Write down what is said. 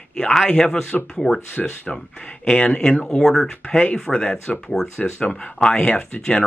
I have a support system, and in order to pay for that support system, I have to generate